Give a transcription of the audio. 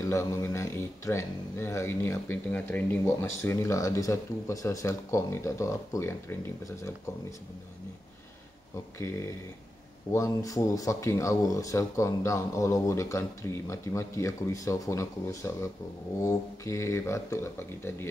Adalah mengenai trend hari ni, apa yang tengah trending buat masa ni lah. Ada satu pasal Celcom ni, tak tahu apa yang trending pasal Celcom ni sebenarnya. Okay. One full fucking hour, Celcom down all over the country. Mati-mati aku risau phone aku rosak ke apa. Okey, patutlah pagi tadi.